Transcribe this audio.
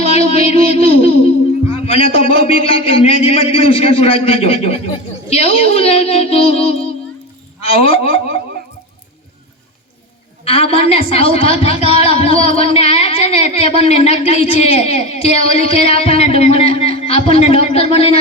વાળું ભર્યું હતું. હા, મને તો બહુ બીક લાગતી. મેં જ એમ જ કીધું, શેઠું રાખી દેજો. કેવું ઉલળતું હતું? હા હો. આ બંને સાઉથ આફ્રિકા વાળા ભુવા બંને આયા છે ને, તે બંને નકલી છે. તે ઓલી ખેરે આપણને ડોક્ટર બનીને.